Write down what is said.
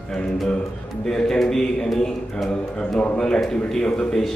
And there can be any abnormal activity of the patient.